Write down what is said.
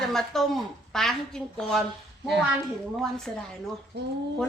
จะมาต้มปลาให้กินก่อน เมื่อวานเห็นเมื่อวานเสียดายเนาะ คน